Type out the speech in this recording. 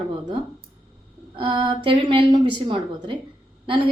ಮಾಡ್ಬೋದು, ತೆವಿ ಮೇಲೂ ಬಿಸಿ ಮಾಡ್ಬೋದು ರೀ. ನನಗೆ.